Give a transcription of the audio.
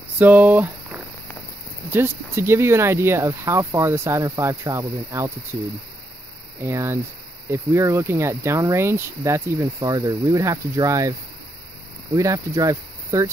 So just to give you an idea of how far the Saturn V traveled in altitude, and if we are looking at downrange, that's even farther. We would have to drive 13.